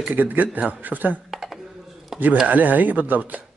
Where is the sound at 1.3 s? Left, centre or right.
Centre.